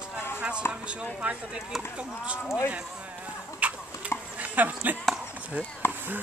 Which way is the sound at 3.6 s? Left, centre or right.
Right.